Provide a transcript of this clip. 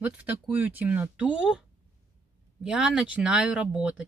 Вот в такую темноту я начинаю работать.